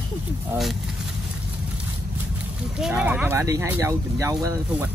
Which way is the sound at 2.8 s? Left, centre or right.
Centre.